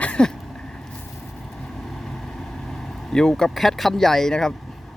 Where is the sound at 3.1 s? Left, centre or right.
Centre.